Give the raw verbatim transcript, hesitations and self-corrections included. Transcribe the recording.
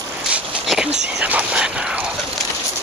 You can see them on there now.